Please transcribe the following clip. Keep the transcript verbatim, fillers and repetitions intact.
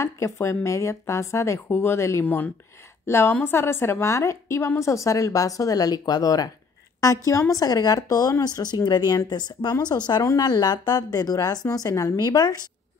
Que fue media taza de jugo de limón. La vamos a reservar y vamos a usar el vaso de la licuadora. Aquí vamos a agregar todos nuestros ingredientes. Vamos a usar una lata de duraznos en almíbar.